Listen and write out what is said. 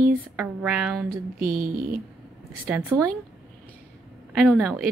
Around the stenciling. I don't know.